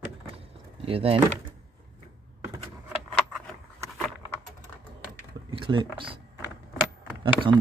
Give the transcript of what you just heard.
You then put your clips back on.